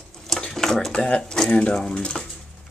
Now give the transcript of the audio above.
Alright, that, and.